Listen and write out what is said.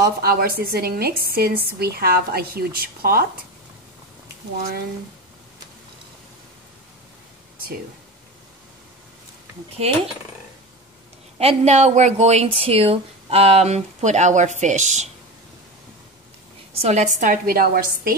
Of our seasoning mix, since we have a huge pot. 1, 2. Okay. And now we're going to put our fish. So let's start with our steak.